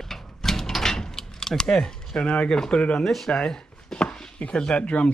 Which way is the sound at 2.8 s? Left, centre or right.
Left.